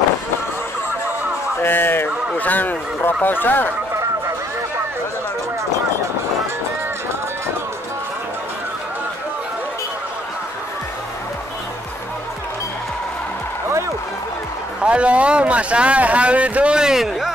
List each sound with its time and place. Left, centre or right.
1.6 s a man's voice: left
14.8 s speech: centre